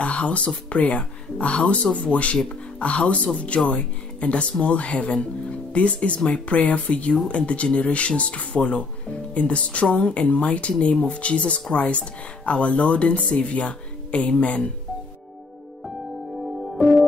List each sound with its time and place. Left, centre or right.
0.0 s speech: left
1.9 s speech: centre
2.8 s speech: left
16.7 s music: centre